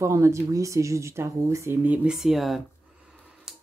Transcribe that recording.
On a dit oui, c'est juste du tarot, mais c'est...